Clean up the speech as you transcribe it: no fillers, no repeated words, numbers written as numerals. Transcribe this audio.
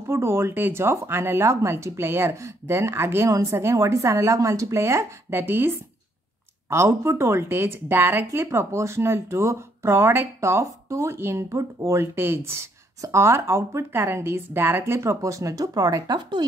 Voltage of analog multiplier. Then again, once again, what is analog multiplier? That is output voltage directly proportional to product of two input voltage. So our output current is directly proportional to product of two